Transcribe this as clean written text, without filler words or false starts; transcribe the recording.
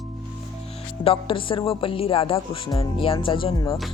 Doctor Sarvepalli Radhakrishnan यांचा जन्म.